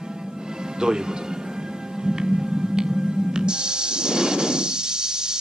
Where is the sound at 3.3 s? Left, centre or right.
Right.